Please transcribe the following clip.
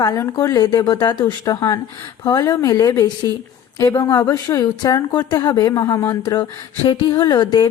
পালন করলে দেবতা তুষ্ট হন, ফলও মেলে বেশি। এবং অবশ্যই উচ্চারণ করতে হবে মহামন্ত্র, সেটি হলো দেব।